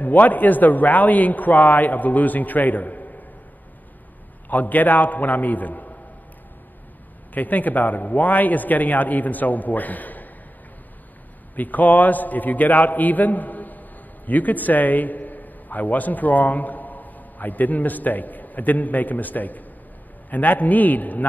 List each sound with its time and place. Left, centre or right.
0.0 s a man's voice: left
4.5 s a man's voice: left
7.3 s a man's voice: left
11.5 s a man's voice: left